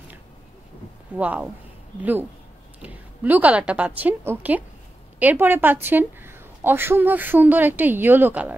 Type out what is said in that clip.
Wow, blue, blue কালারটা পাচ্ছেন। ওকে, এরপরে পাচ্ছেন অসম্ভব সুন্দর একটা ইয়েলো কালার।